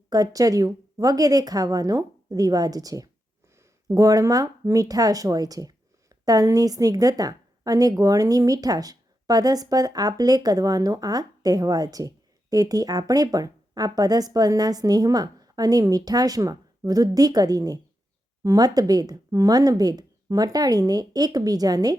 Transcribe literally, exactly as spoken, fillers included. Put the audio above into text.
કચરિયું વગેરે ખાવાનો રિવાજ છે. ગોળમાં મીઠાશ હોય છે. તલની સ્નિગ્ધતા અને ગોળની મીઠાશ પરસ્પર આપલે કરવાનો આ તહેવાર છે. તેથી આપણે પણ આ પરસ્પરના સ્નેહમાં અને મીઠાશમાં વૃદ્ધિ કરીને મતભેદ, મનભેદ મટાડીને એકબીજાને.